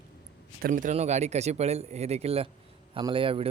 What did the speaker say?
तर मित्रांनो, गाडी कशी पळेल हे देखील आम्हाला या व्हिडिओ.